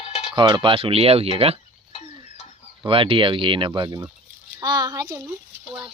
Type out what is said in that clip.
ખડ પાછું લઈ આવીએ કા વાઢી આવીએ એના ભાગનું. હા, હાચું.